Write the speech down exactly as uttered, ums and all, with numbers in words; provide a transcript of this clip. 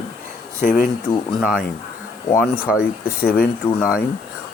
Seven two nine one five seven two nine.